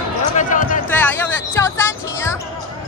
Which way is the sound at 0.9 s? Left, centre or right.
Centre.